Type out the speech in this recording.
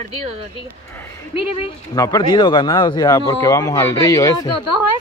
Perdido 2 días. Mire, ve. No perdido, ganado, sí, porque vamos al río ese.